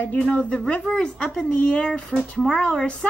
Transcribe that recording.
You know, the river is up in the air for tomorrow or